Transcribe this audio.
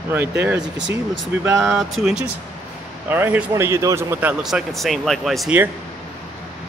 Right there, as you can see, looks to be about 2 inches. All right, here's one of your doors and what that looks like, and same likewise here.